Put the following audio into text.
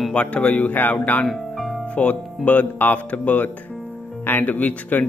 Whatever you have done for birth after birth, and which